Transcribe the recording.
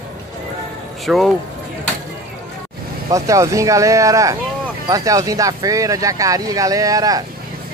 Show. Pastelzinho, galera. Pastelzinho da feira de Acari, galera.